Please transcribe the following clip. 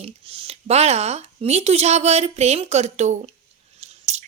बाळा, मी तुझ्यावर प्रेम करतो.